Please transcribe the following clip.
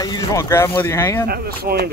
You just want to grab them with your hand? I just want him.